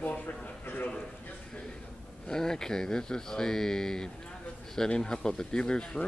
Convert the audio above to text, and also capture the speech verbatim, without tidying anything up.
Okay, this is the setting up of the dealer's room.